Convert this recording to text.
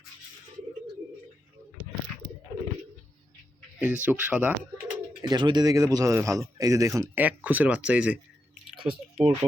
এই যে চোখ সাদা, এটা রোদে গেলে বোঝা যাবে ভালো। এই যে দেখুন এক খুচের বাচ্চা, এই যে।